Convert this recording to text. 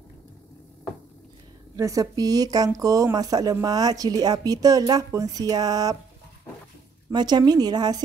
Resepi kangkung masak lemak cili api telah pun siap. Macam inilah hasil.